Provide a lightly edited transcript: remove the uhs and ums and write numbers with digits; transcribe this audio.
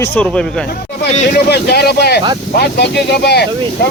100 रुपये बिका है. 3 रुपये, 4 रुपये, 5, 25 रुपये.